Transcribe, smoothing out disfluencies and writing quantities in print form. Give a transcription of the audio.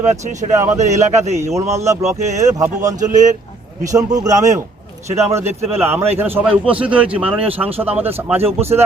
পাচ্ছি সেটা আমাদের এলাকাতেই ওল্ড মালদা ব্লকের ভাবুক অঞ্চলের ভীষণপুর গ্রামেও সেটা আমরা দেখতে পেলাম। আমরা এখানে সবাই উপস্থিত হয়েছি, মাননীয় সাংসদ আমাদের মাঝে উপস্থিত।